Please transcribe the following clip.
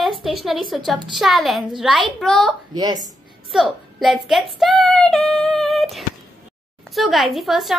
Stationery switch up challenge, right bro? Yes. So let's get started. So guys, the first